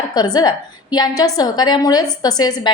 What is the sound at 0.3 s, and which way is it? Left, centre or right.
A woman's voice, centre.